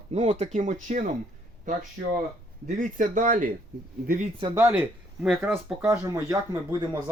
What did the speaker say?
Ну, от таким от чином. Так що дивіться далі, дивіться далі. Ми якраз покажемо, як ми будемо.